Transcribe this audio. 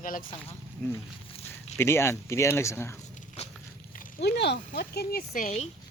Galagsang ha. Pilian, pilian lang sa nga. Uno, what can you say?